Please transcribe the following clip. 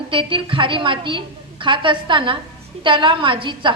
तेथील खारी माती खात असताना त्याला माझी चाहूल.